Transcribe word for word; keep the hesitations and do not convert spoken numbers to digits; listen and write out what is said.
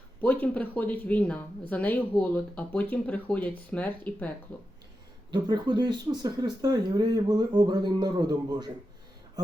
Потім приходить війна, за нею голод, а потім приходять смерть і пекло. До приходу Ісуса Христа євреї були обраним народом Божим.